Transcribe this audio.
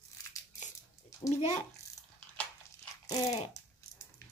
Bir de.